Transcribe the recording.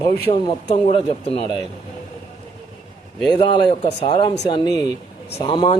భవిష్యం మొత్తం కూడా చెప్తున్నాడు ఆయన. వేదాల యొక్క సారాంశాన్ని సామాన్య.